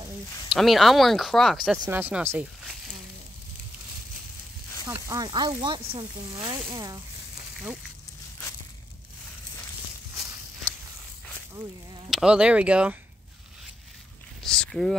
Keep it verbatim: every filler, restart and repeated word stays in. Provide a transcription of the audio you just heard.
I mean, I'm wearing Crocs. That's, that's not safe. Oh, yeah. Come on, I want something right now. Nope. Oh, yeah. Oh, there we go. Screw.